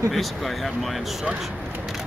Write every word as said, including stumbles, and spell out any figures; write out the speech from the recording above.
Basically, I had my instruction.